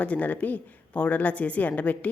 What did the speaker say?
మధ్య నలిపి పౌడర్లా చేసి ఎండబెట్టి.